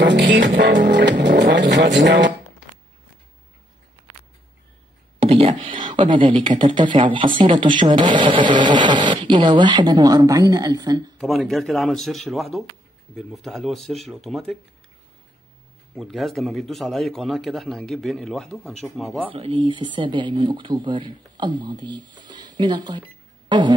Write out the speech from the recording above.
وبذلك ترتفع حصيلة الشهداء إلى 41,000. طبعا الجهاز كده عمل search لوحده بالمفتاح اللي هو ال search الاوتوماتيك، والجهاز لما بيدوس على اي قناة كده إحنا هنجيب بينقل لوحده، هنشوف مع بعض. الإسرائيلي في 7 من أكتوبر الماضي. من القاهرة.